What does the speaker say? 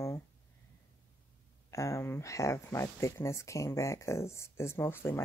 Have my thickness came back because it's mostly my